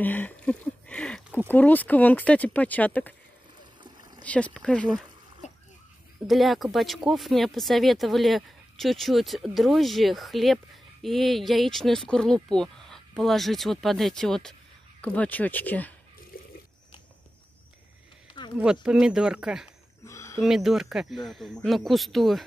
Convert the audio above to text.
Кукурузка, вон, кстати, початок. Сейчас покажу. Для кабачков мне посоветовали чуть-чуть дрожжи, хлеб и яичную скорлупу положить вот под эти вот кабачочки. Вот помидорка. Помидорка на кусту.